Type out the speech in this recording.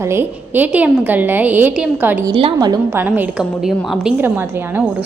ஏடிஎம்களில் ATM card இல்லாமலும் பணம் எடுக்க முடியும் அப்படிங்கிற மாதிரியான ஒரு.